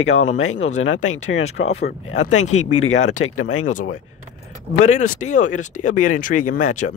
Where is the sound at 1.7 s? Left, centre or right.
Left.